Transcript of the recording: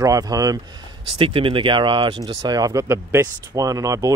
Drive home, stick them in the garage and just say, I've got the best one and I bought